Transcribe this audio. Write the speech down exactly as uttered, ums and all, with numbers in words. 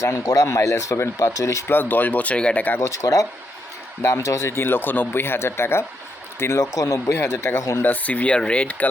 Run করা, mileage পাবেন পাঁচচল্লিশ প্লাস, দশ বছরের গাড়িটা কাগজ করা। দাম চাওয়া হচ্ছে তিন লক্ষ নব্বই হাজার টাকা, তিন লক্ষ নব্বই হাজার টাকা। Honda CBR red colour.